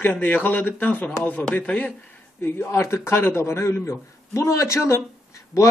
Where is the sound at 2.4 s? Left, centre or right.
Left.